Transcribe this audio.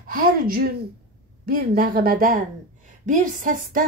هر گون بیر نغمه‌دن، بیر سسدن.